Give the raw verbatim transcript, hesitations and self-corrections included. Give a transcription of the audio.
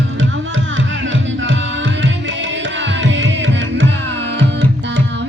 ஆமா. தானே நானே நன்னா. தாம்.